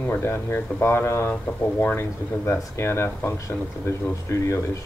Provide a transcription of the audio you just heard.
We're down here at the bottom, a couple warnings because of that scanf function. That's a Visual Studio issue.